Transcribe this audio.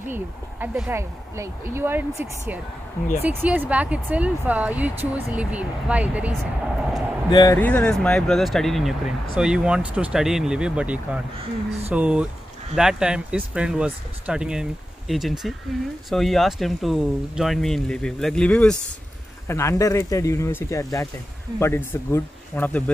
Lviv at the time, like you are in sixth year. Yeah. 6 years back itself, you choose Lviv. Why? The reason? The reason is my brother studied in Ukraine, so he wants to study in Lviv, but he can't. So that time his friend was starting an agency, so he asked him to join me in Lviv. Like Lviv is an underrated university at that time, but it's a good, one of the best.